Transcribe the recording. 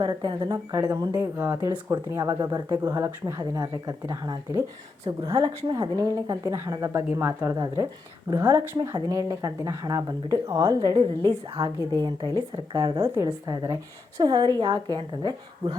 ಬರುತ್ತೆ ಅನ್ನೋದನ್ನು ಕಳೆದ ಮುಂದೆ ತಿಳಿಸ್ಕೊಡ್ತೀನಿ, ಯಾವಾಗ ಬರುತ್ತೆ ಗೃಹಲಕ್ಷ್ಮಿ 16ನೇ ಕಂತಿನ ಹಣ ಅಂತೇಳಿ. ಸೊ ಗೃಹಲಕ್ಷ್ಮಿ 17ನೇ ಕಂತಿನ ಹಣದ ಬಗ್ಗೆ ಮಾತಾಡೋದಾದರೆ, ಗೃಹಲಕ್ಷ್ಮಿ 17ನೇ ಕಂತಿನ ಹಣ ಬಂದುಬಿಟ್ಟು ಆಲ್ರೆಡಿ ರಿಲೀಸ್ ಆಗಿದೆ ಅಂತ ಹೇಳಿ ಸರ್ಕಾರದವರು ತಿಳಿಸ್ತಾ ಇದ್ದಾರೆ. ಸೊ ಹಾಗಾದರೆ ಯಾಕೆ ಅಂತಂದರೆ ಗೃಹ